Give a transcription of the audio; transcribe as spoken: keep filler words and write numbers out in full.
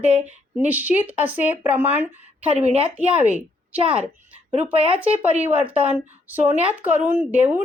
निश्चित असे प्रमाण ठरविण्यात यावे. चार. रुपयाचे परिवर्तन सोन्यात करून देऊ.